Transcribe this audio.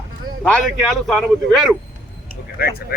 రాజకీయాలు సానుభూతి వేరు.